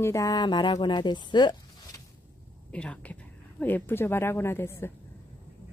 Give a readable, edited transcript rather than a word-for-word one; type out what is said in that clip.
마라고나 데스. 이렇게 예쁘죠? 마라고나 데스.